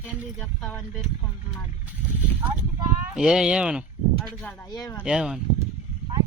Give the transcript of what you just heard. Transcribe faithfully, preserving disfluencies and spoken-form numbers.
ఎందుకు చెప్తావని పెరుక్కుంటున్నాడు. ఏ ఏమను? అడుగాడ ఏమని? ఏమను?